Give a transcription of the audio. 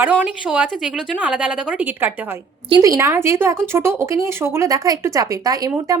আরও অনেক শো আছে যেগুলোর জন্য আলাদা আলাদা করে টিকিট কাটতে হয়। কিন্তু ইনায়া যেহেতু এখন ছোট, ওকে নিয়ে শোগুলো দেখা একটু চাপের, তাই এই মুহূর্তে।